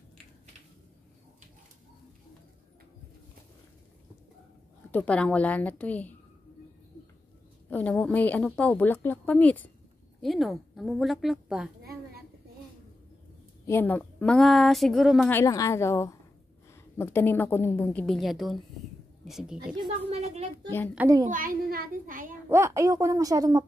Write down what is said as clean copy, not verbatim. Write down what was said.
Ito parang wala na to eh. Oh, may ano pa oh, bulaklak pa, Mitz. Yan oh, namumulaklak pa. Wala, malapit na yan. Yan, mga siguro mga ilang araw, magtanim ako ng bougainvillea doon. Sa gilid. Ano ba kung malaglag to? Yan, ano yan? Kuhain na natin, sayang. Wa, ayoko na masyadong.